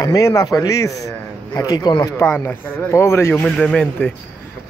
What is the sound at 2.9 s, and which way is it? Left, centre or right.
Speech, left.